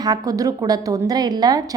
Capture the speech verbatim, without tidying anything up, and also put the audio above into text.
ಹಾಕಿದ್ರೂ ಕೂಡ ತೊಂದರೆ ಇಲ್ಲ.